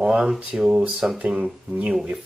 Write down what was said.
On to something new. If